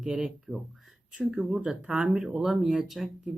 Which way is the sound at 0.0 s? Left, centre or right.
Centre.